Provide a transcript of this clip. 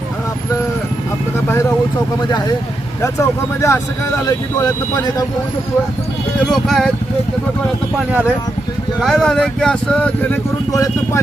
आपलं आपलं काय बाहेर राहुल चौकामध्ये आहे. या चौकामध्ये असं काय झालंय की डोळ्यातनं पाणी येतं. बघू शकतो, इथे लोक आहेत, त्यांच्या डोळ्यातनं पाणी आलंय. काय झालंय की असं जेणेकरून डोळ्यातनं पाणी.